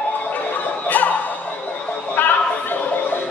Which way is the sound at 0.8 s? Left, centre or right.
Left.